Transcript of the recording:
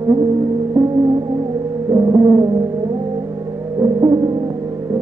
(no speech)